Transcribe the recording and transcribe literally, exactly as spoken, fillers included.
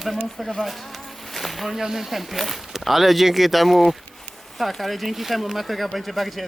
Demonstrować w zwolnionym tempie. Ale dzięki temu Tak, ale dzięki temu materiał będzie bardziej.